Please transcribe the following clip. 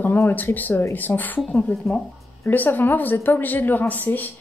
Vraiment, le thrips, il s'en fout complètement. Le savon noir, vous n'êtes pas obligé de le rincer.